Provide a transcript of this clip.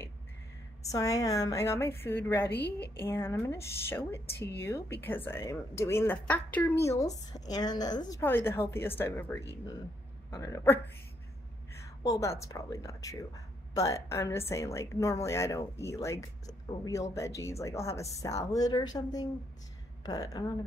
So I got my food ready and I'm going to show it to you because I'm doing the Factor meals, and this is probably the healthiest I've ever eaten on an overnight. Well, that's probably not true, but I'm just saying, like, normally I don't eat like real veggies. Like, I'll have a salad or something, but I'm not a